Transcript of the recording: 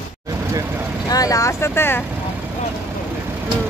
ആ ലാസ്റ്റത്തെ.